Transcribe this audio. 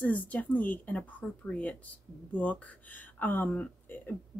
This is definitely an appropriate book.